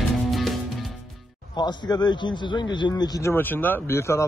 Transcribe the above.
Pasliga'da ikinci sezon gecenin ikinci maçında bir taraf